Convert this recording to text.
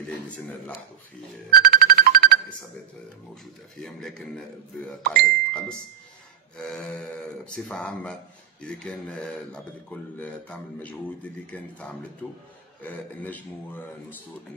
مازلنا نلاحظوا في إصابات موجودة فيهم، لكن قاعدة تتقلص. بصفة عامة إذا كان العباد الكل تعمل مجهود اللي كانت عملته نجموا نوصلوا.